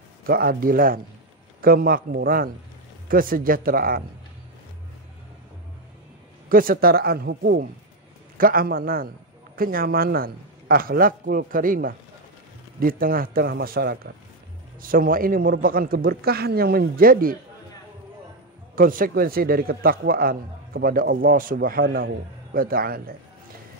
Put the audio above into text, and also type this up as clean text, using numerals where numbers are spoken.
Keadilan, kemakmuran, kesejahteraan, kesetaraan hukum, keamanan, kenyamanan, akhlakul karimah di tengah-tengah masyarakat. Semua ini merupakan keberkahan yang menjadi konsekuensi dari ketakwaan kepada Allah Subhanahu wa taala.